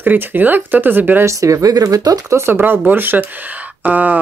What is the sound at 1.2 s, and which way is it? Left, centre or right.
Speech, right.